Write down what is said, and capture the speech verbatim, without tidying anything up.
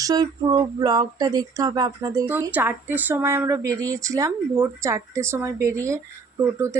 অবশ্যই পুরো ব্লগটা দেখতে হবে আপনাদের। তো চারটের সময় আমরা বেরিয়েছিলাম, ভোর চারটের সময় বেরিয়ে টোটোতে।